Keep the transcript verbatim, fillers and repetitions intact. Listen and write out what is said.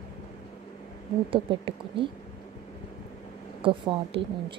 మూత పెట్టుకుని ఒక ఫార్టీ నుంచి.